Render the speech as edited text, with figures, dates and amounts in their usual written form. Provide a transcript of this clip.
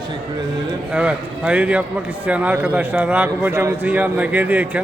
Teşekkür ederim. Evet, hayır yapmak isteyen arkadaşlar Ragıp hocamızın yanına gelirken.